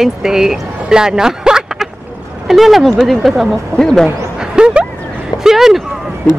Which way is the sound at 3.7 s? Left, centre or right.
Centre.